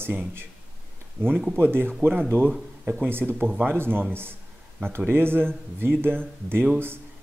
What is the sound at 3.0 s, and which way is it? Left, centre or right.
Speech, right.